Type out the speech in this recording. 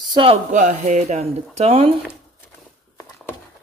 So I'll go ahead and turn.